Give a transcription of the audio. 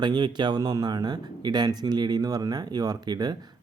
തുടങ്ങി വെക്കാവുന്ന ഒന്നാണ് ഈ ഡാൻസിങ് ലേഡി എന്ന് പറഞ്ഞ ഈ ഓർക്കിഡ്.